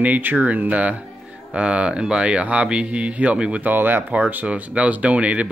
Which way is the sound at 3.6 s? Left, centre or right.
Right.